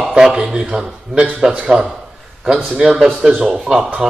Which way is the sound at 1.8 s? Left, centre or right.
Centre.